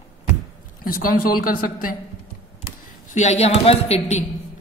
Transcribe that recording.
इसको हम सोल्व कर सकते हैं। तो ये आ गया हमारे पास 18।